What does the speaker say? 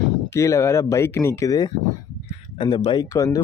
கீழே வேறு பைக் நிற்குது. அந்த பைக் வந்து.